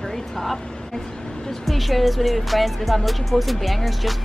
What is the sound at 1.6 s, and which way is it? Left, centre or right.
Speech, centre.